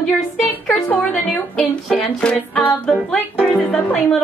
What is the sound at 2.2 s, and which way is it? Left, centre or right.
Music, centre.